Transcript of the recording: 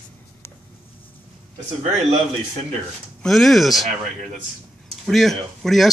That's a very lovely Fender. It is. I have right here. That's what are you?